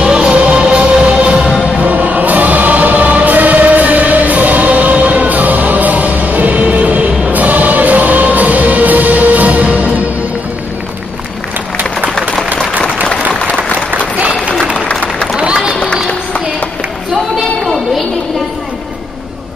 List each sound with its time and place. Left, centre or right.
0.0 s music: right
1.8 s music: right
15.3 s run: right
16.1 s a sound: left